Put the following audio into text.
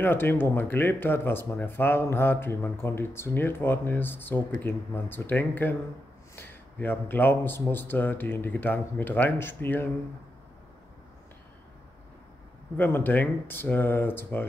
Je nachdem, wo man gelebt hat, was man erfahren hat, wie man konditioniert worden ist, so beginnt man zu denken. Wir haben Glaubensmuster, die in die Gedanken mit reinspielen. Und wenn man denkt, zum